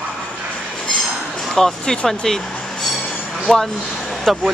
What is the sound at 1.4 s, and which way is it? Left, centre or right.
Speech, centre.